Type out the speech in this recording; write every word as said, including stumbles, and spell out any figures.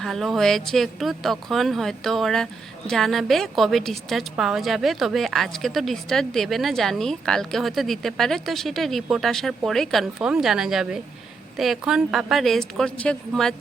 ভালো হয়েছে একটু, তখন হয়তো ওরা জানাবে কবে ডিসচার্জ পাওয়া যাবে। তবে আজকে তো ডিসচার্জ দেবে না জানি, কালকে হয়তো দিতে পারে। তো সেটা রিপোর্ট আসার পরেই কনফার্ম জানা যাবে। তো এখন পাপা রেস্ট করছে, ঘুমাচ্ছে।